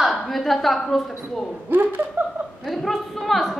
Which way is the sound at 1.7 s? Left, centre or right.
Right.